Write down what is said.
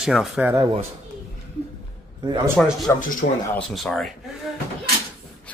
Seeing how fat I was. I'm just showing the house. I'm sorry.